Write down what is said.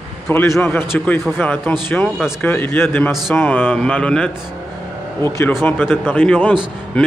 Pour les joints verticaux, il faut faire attention parce qu'il y a des maçons malhonnêtes ou qui le font peut-être par ignorance. Mais